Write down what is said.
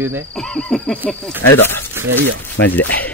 ね。ありがとう。いや、いいよ。マジで。